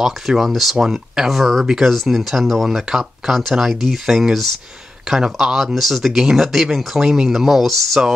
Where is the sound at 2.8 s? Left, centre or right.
Centre.